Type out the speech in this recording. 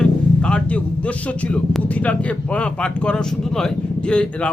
তার যে উদ্দেশ্য ছিল পুঁথিটাকে পাঠ করা শুধু নয় যে।